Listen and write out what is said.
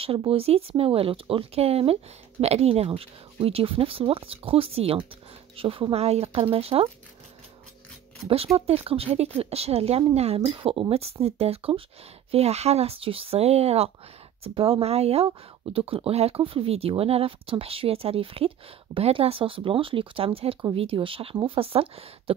شربوا زيت ما والو، تقول كامل ما قليناهمش، ويجيو في نفس الوقت croustillantes. شوفوا معايا القرمشه باش ما تطيركمش هذيك القشرة اللي عملناها من فوق وما تتندالكمش، فيها حاله astuce صغيرة، تبعوا معايا ودوك نقولها لكم في الفيديو. وأنا رافقتهم بشوية تاع les frites وبهاد la sauce blanche اللي كنت عملتها لكم فيديو شرح مفصل. دوك.